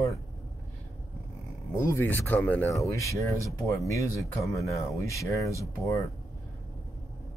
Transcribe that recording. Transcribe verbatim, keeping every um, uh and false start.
Movies coming out. We share and support music coming out. We share and support.